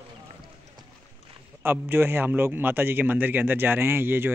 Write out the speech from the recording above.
अब जो है हम लोग माता जी के मंदिर के अंदर जा रहे हैं। ये जो।